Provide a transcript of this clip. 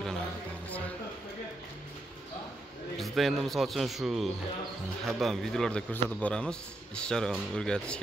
Bizda endi misol uchun shu har doim videolarda ko'rsatib boramiz, ish jarayonini o'rgatishga.